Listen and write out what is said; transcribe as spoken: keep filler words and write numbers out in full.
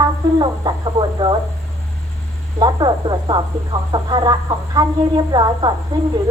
าวขึ้นลงจากขบวนรถ และโปรดตรวจสอบสิ่งของสัมภาระของท่านให้เรียบร้อยก่อนขึ้นหรือ